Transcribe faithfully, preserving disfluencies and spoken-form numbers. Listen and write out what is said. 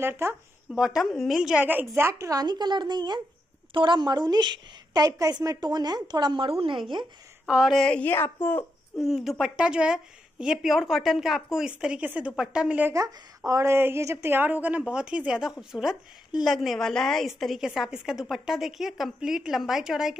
Colour का bottom मिल जाएगा। Exact रानी colour नहीं है, थोड़ा मरूनिश टाइप का इसमें टोन है, थोड़ा मरून है ये। और ये आपको दुपट्टा जो है ये प्योर कॉटन का आपको इस तरीके से दुपट्टा मिलेगा। और ये जब तैयार होगा ना बहुत ही ज़्यादा खूबसूरत लगने वाला है। इस तरीके से आप इसका दुपट्टा देखिए, कंप्लीट लंबाई चौड़ाई।